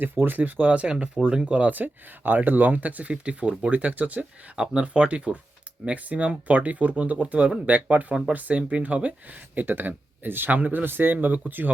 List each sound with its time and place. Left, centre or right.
0.0 s speech: right
9.6 s speech: right